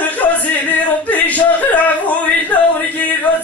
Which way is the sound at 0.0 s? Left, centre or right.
Left.